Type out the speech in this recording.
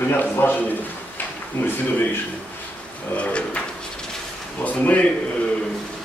Прийняти зважені, ну, і свідомі рішення. Власне, ми